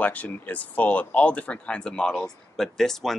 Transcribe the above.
Collection is full of all different kinds of models, but this one